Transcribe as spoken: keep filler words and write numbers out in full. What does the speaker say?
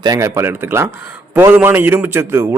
தேங்காய் பால் எடுத்துக்கலாம். போதுமான இரும்புச்சத்து.